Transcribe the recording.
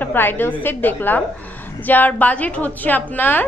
Bridal set দেখলাম, যার budget হচ্ছে আপনার।